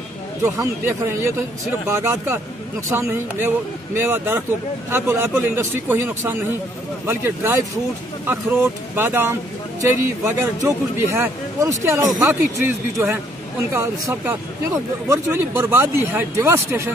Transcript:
जो हम देख रहे हैं, ये तो सिर्फ बागात का नुकसान नहीं, मेवा दरख्त, एप्पल इंडस्ट्री को ही नुकसान नहीं, बल्कि ड्राई फ्रूट, अखरोट, बादाम, चेरी वगैरह जो कुछ भी है और उसके अलावा बाकी ट्रीज भी जो है उनका सबका ये तो वर्चुअली बर्बादी है, डिवास्टेशन।